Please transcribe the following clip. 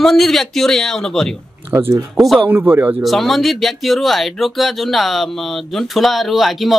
सम्बन्धित व्यक्तिहरू यहाँ आउनु पर्यो। हजुर, को को आउनु पर्यो? हजुर, सम्बन्धित व्यक्तिहरू हाइड्रोका जुन ठुलाहरू हाकिम।